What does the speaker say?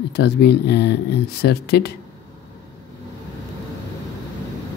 It has been inserted.